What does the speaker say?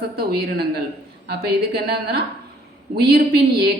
உயிரினங்கள். அப்போ இதுக்கு என்ன இருந்ததுன்னா உயிர்ப்பின்.